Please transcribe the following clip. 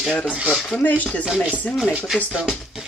Да разбъркваме и ще замесим меко тесто.